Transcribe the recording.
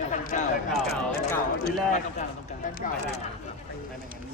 เก่า เก่าที่แรก ตรงกลางตรงกลาง